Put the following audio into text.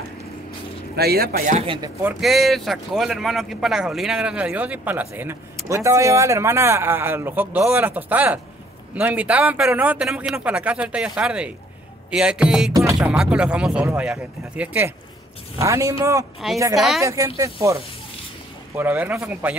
La ida para allá, gente, porque sacó el hermano aquí para la gasolina, gracias a Dios, y para la cena. Ahorita va a llevar a la hermana a los hot dogs, a las tostadas. Nos invitaban, pero no, tenemos que irnos para la casa, ahorita ya es tarde. Y hay que ir con los chamacos, los dejamos solos allá, gente. Así es que, ánimo. Muchas gracias, gente, por habernos acompañado.